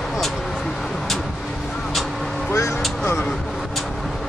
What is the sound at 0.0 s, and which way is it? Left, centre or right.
Vehicle, centre.